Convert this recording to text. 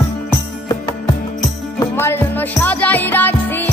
তোমার জন্য সাজাই রাখছি।